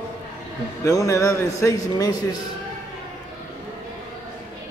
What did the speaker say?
De una edad de 6 meses.